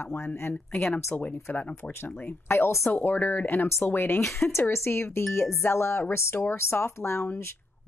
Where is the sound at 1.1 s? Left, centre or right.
Left.